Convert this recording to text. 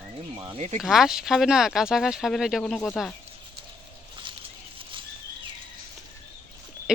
মানে ঘাস খাবে না, কাঁচা ঘাস খাবে না, এটা কোনো কথা?